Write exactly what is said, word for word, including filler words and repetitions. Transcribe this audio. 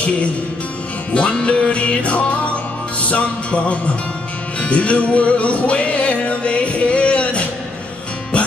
Kid wandered in on some bum in the world where they head.